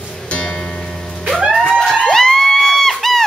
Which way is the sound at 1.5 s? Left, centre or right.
Centre.